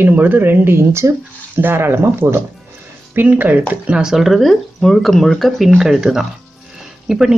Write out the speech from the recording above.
பொழுது 2 இன்ச்சு தாராளமாக போதும். பின் கழுத்து நான் சொல்கிறது முழுக்க முழுக்க பின் கழுத்து தான். இப்போ.